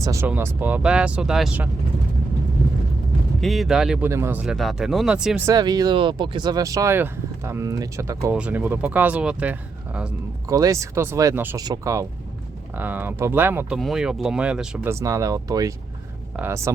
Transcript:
Що у нас по АБСу далі. І далі будемо розглядати. Ну, на цім все. Відео поки завершаю. Там нічого такого вже не буду показувати. Колись хтось, видно, що шукав проблему, тому і обломили, щоб ви знали отой.